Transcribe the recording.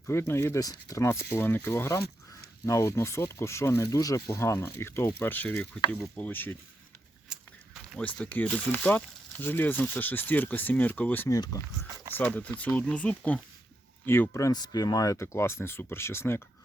Відповідно, є десь 13,5 кг на одну сотку, що не дуже погано. І хто в перший рік хотів би отримати ось такий результат железно, це шестірка, сімірка, восьмірка. Садите цю одну зубку і, в принципі, маєте класний супер чесник.